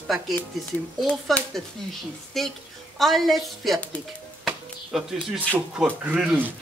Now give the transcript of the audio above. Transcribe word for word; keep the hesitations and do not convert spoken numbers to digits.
Baguette ist im Ofen, der Tisch ist deckt, alles fertig. Ja, das ist doch kein Grillen.